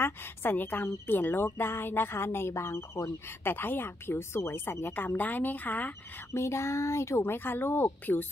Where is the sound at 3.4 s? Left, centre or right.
Left.